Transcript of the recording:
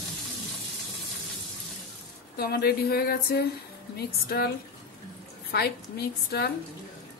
তো আমার রেডি হয়ে গেছে মিক্সড ডাল, 5 মিক্সড ডাল।